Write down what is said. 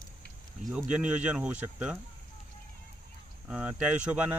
योग्य नियोजन होऊ शकतं. त्या हिशोबानं.